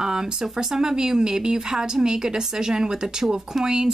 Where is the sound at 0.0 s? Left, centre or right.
Centre.